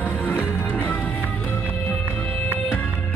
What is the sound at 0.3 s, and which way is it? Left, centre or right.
Music, left.